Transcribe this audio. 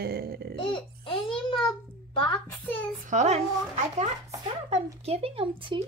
Is any more boxes? Hold on. Stop, I'm giving them to